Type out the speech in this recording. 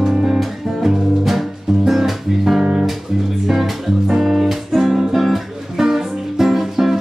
(no speech)